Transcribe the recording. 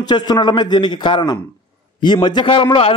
చేస్తుండడమే దీనికి కారణం. ఈ మధ్యకాలంలో ఆయన